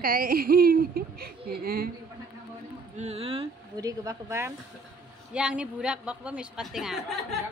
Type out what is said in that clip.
Kai. Burigipakoba. Ia angni buragipakoba mesokatenga.